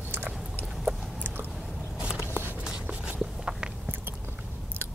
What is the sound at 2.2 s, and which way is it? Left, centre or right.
Walk, left.